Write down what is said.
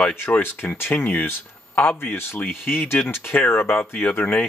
Choice continues, obviously he didn't care about the other nations.